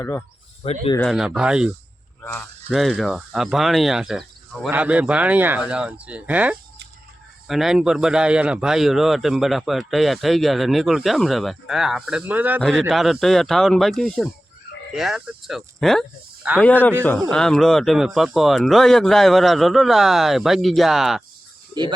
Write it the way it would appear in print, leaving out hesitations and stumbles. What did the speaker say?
ભટીડાના ભાઈ રહી રહ્યો. આ ભાણિયા છે, આ બે ભાણિયા હે. અને આની પર બધા એના ભાઈઓ રો તમે બધા તૈયાર થઈ ગયા છે. નિકુલ કેમ છે ભાઈ? હા, આપણે જ મજા. હજી તારે તૈયાર થવાનું બાકી છે ને? તૈયાર જ છો. હે, તૈયાર જ છો. આમ રો તમે પકોન રો એક જાય વરાતો તો જાય ભાગી ગયા.